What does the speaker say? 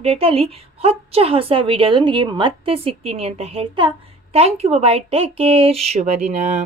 ಅಪ್ಡೇಟಲ್ಲಿ ಹೊಸ ಹೊಸ ವಿಡಿಯೋದೊಂದಿಗೆ ಮತ್ತೆ ಸಿಗ್ತೀನಿ ಅಂತ ಹೇಳ್ತಾ, thank you, bye, take care, ಶುಭ ದಿನ.